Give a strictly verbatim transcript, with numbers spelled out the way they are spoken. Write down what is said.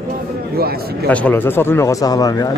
Yo'q, ashika. Tashqi sotilmay qolsa ham.